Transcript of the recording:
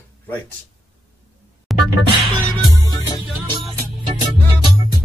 Right.